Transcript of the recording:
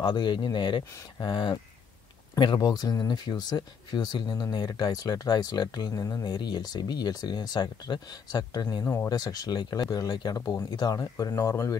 അത് കഴിഞ്ഞ് നേരെ മീറ്റർ ബോക്സിൽ നിന്ന് ഫ്യൂസ്, ഫ്യൂസിൽ നിന്ന് നേരിട്ട് ഐസൊലേറ്റർ, ഐസൊലേറ്ററിൽ നിന്ന് നേരെ ELCB, ELCB sector, സെക്ടറിൽ നിന്ന് ഓരോ സെക്ഷനിലേക്കുള്ള ലേക്കാണ് പോകുന്നത്. ഇതാണ് ഒരു നോർമൽ.